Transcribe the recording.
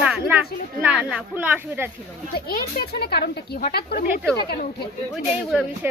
না না না, কোনো অসুবিধা ছিল না। তো এর পেছনে কারণটা কি? হঠাৎ করে ওইটাই তো। মূর্তিটা কেন উঠে? ওইটাই।